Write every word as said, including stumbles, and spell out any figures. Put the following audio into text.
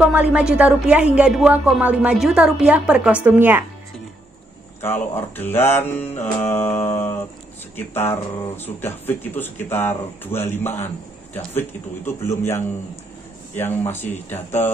Lima juta rupiah hingga dua koma lima juta rupiah per kostumnya. Kalau orderan eh, sekitar sudah fix itu sekitar dua puluh limaan. Sudah fix itu, itu belum yang yang masih datang.